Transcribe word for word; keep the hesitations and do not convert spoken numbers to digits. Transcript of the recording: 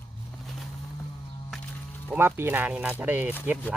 ผมว่าปีหน้านี่น่าจะได้เก็บหลาย